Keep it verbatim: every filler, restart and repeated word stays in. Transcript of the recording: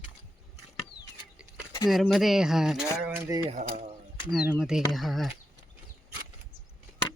नर्मदे हर. नर्मदे हर. नर्मदे हर.